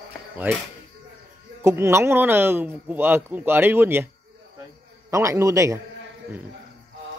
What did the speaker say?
Đấy. Cục nóng của nó là ở đây luôn nhỉ? Nóng lạnh luôn đây hả? Ừ.